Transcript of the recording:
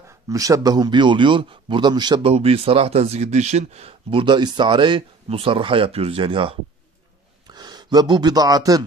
Müşebbehun bi oluyor. Burada müşebbehun bi sarahaten zikredildiği için burada istiareyi musarraha yapıyoruz yani ha. Ve bu bidaatın.